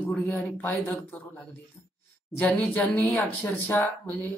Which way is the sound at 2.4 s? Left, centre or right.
Left.